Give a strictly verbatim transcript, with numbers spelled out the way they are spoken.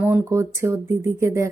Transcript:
কেমন করছে ওর দিদিকে দেখ।